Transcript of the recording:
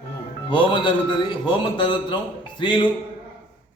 హోమం జరుగుతుంది. హోమం తదనంతరం స్త్రీలు.